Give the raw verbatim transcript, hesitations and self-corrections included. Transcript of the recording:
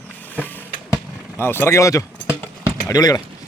ആ, ഉഷാറാക്കി വെച്ചോ, അടിപൊളി കട.